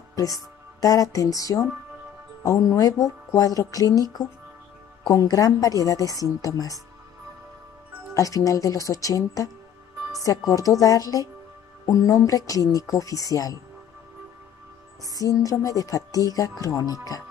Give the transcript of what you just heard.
Prestar atención a un nuevo cuadro clínico con gran variedad de síntomas. Al final de los 80 se acordó darle un nombre clínico oficial: síndrome de fatiga crónica.